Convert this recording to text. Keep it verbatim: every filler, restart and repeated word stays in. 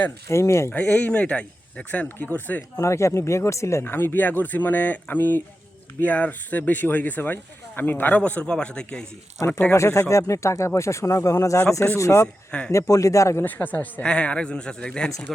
এই মেয়ে? এই- এই মেয়েটাই দেখছেন কি করছে। ওনারা কি আপনি বিয়ে করছিলেন? আমি বিয়া করছি, মানে আমি বিয়ার চেয়ে বেশি হয়ে গেছে ভাই। আমি বারো বছর প্রবাসে থেকে আইছি। আমার টাকা মানে প্রবাসে থাকতে পয়সা সব- আপনি টাকা পয়সা সোনা গহনা যা দিয়েছেন সব কিছু সব নিছে, হ্যাঁ। নিয়ে পল্লী দিয়ে আরেকজনের কাছে আসছে। হ্যাঁ হ্যাঁ আরেকজনের সাথে দেখেন কি।